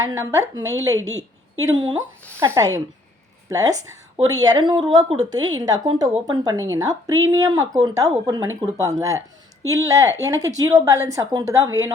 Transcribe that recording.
Number, mail ID, இது மூணும் கட்டாயம். ப்ளஸ் ஒரு 200 ரூவா கொடுத்து இந்த அக்கௌண்ட்டை ஓப்பன் பண்ணிங்கன்னா ப்ரீமியம் அக்கௌண்ட்டாக ஓப்பன் பண்ணி கொடுப்பாங்க. இல்லை, எனக்கு zero balance account தான் வேணும்.